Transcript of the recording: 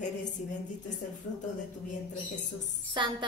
Mujeres y bendito es el fruto de tu vientre, Jesús. Santa